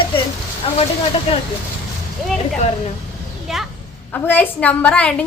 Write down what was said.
അങ്ങോട്ടും ഇങ്ങോട്ടൊക്കെ ഇളക്ക്. പറഞ്ഞു. അപ്പൊ ഗൈസ്, നമ്പർ ആയതുകൊണ്ട്.